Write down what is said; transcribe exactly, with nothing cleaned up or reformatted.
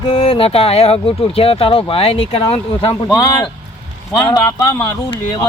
નકા આયા હગું તૂટશે તો તારો ભાઈ નહીં કરાવવાનું ઓછામાં પણ પણ બાપા, મારું લેવલ.